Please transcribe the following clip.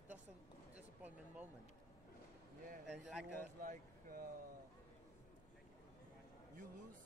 Disappointment moment. And Yeah, he like was like, you lose.